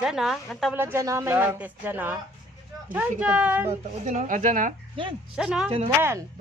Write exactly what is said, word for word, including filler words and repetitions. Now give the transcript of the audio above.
Dyan ah. Kanta wala dyan ah. May mantis dyan ah. Dyan, dyan. Bata. O, dyan oh. Ah, dyan ah. Dyan. Dyan ah. Dyan, ah. Dyan.